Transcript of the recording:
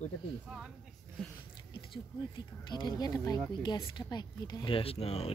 এটা যে উপরের দিকে উঠে, এটার ইয়েটা পায় কই, গ্যাসটা পায় কই? এটা গ্যাস না।